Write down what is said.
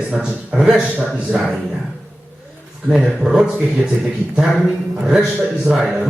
Значить, решта Ізраїля. В книгах пророцьких є цей такий термін "решта Ізраїля".